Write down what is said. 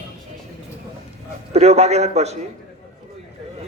প্রিয় বাগেরহাটবাসী।